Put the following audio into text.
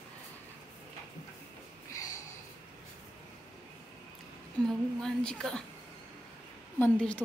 भगवान जी का मंदिर तो।